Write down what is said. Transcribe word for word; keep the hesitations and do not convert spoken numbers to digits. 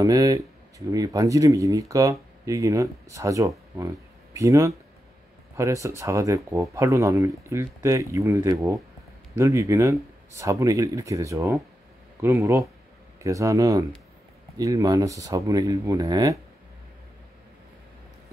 다음에 지금 이 반지름이 이니까 여기는 사죠. 어, B는 팔에서 사가 됐고 팔로 나누면 일 대 이분의 일 되고 넓이 B는 사분의 일 이렇게 되죠. 그러므로 계산은 일 마이너스 사분의 일분의.